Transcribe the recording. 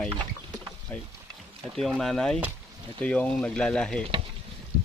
Ay, ito yung nanay, ito yung naglalahi.